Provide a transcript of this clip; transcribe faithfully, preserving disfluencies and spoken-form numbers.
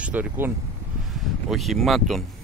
Ιστορικών οχημάτων.